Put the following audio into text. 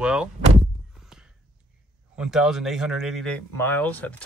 Well, 1,888 miles at the